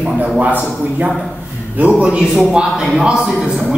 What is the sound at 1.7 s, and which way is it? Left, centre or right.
A man's voice, right.